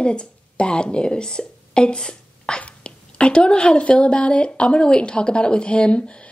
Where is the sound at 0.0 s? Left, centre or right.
Left.